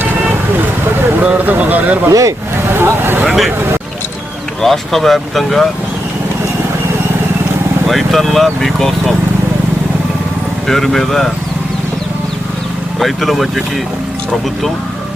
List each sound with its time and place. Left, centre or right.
1.2 s speech: right
2.0 s speech: right
2.7 s speech: right
3.2 s speech: centre
4.6 s speech: centre
7.9 s speech: centre
10.7 s speech: centre
13.0 s speech: centre